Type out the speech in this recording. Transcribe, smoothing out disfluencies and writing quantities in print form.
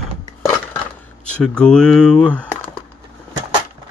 To glue.